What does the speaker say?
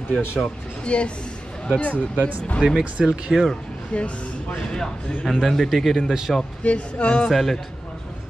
Their shop. Yes. That's they make silk here. Yes. And then they take it in the shop. Yes. And sell it.